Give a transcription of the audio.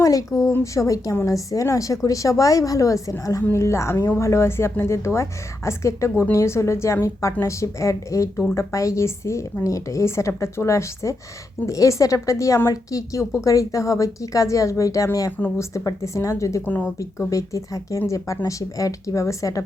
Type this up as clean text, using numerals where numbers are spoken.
আলাইকুম, সবাই কেমন আছেন? আশা করি সবাই ভালো আছেন। আলহামদুলিল্লাহ, আমিও ভালো আছি আপনাদের দোয়ায়। আজকে একটা গুড নিউজ হলো যে আমি পার্টনারশিপ অ্যাড এই টুলটা পাই গেছি, মানে এটা এই সেট আপটা চলে আসছে। কিন্তু এই সেট আপটা দিয়ে আমার কি কি উপকারিতা হবে, কি কাজে আসবে, এটা আমি এখনও বুঝতে পারতেছি না। যদি কোনো অভিজ্ঞ ব্যক্তি থাকেন যে পার্টনারশিপ অ্যাড কীভাবে সেট আপ